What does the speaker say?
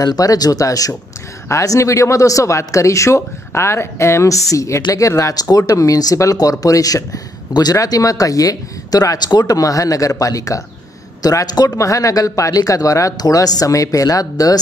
પર જોતા હશો. આજની વિડીયોમાં દોસ્તો વાત કરીશું આરએમસી એટલે કે રાજકોટ મ્યુનિસિપલ કોર્પોરેશન, ગુજરાતીમાં કહીએ તો રાજકોટ મહાનગરપાલિકા. તો રાજકોટ મહાનગરપાલિકા દ્વારા થોડા સમય પહેલાં 10